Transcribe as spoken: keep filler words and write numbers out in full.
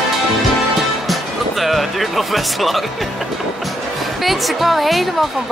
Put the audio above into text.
Dat uh, duurt nog best lang. Vincent kwam helemaal van